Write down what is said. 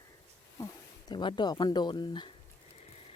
แต่ว่าดอกมันโดน